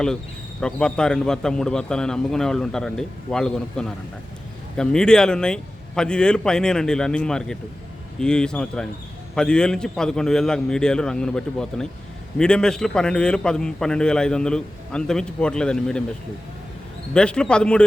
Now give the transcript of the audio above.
ఒక బత్తా, రెండు బత్తా, మూడు బత్తాలు అని అమ్ముకునే వాళ్ళు ఉంటారండి, వాళ్ళు కొనుక్కున్నారంట. ఇక మీడియాలు ఉన్నాయి, 10,000 పైనేనండి రన్నింగ్ మార్కెట్ ఈ సంవత్సరానికి. 10,000 నుంచి 11,000 దాకా మీడియాలు రంగును బట్టి పోతున్నాయి. మీడియం బెస్ట్లు 12,000, 12,500, అంతమించి పోవట్లేదండి మీడియం బెస్ట్లు. బెస్ట్లు 13.